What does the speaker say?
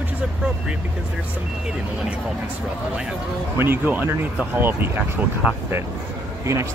Which is appropriate because there's some hidden Millennium Falcons throughout the land. When you go underneath the hull of the actual cockpit, you can actually